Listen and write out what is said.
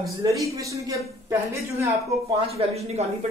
Auxiliary equation के पहले जो है आपको 5 वैल्यूज निकालनी।